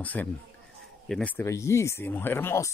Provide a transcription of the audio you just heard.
En este bellísimo, hermoso.